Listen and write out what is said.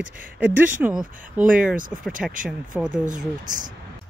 Additional layers of protection for those roots.